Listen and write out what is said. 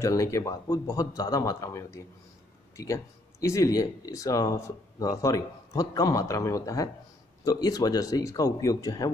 जलने के बाद वो बहुत ज़्यादा मात्रा में होती है, ठीक है, इसीलिए सॉरी बहुत कम मात्रा में होता है, तो इस वजह से इसका उपयोग जो है।